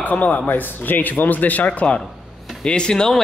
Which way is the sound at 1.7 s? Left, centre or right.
Left.